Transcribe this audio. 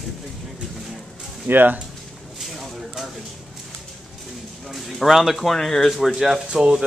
Yeah. Around the corner here is where Jeff told